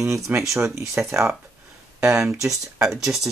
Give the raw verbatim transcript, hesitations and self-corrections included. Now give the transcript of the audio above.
You need to make sure that you set it up um, just, uh, just as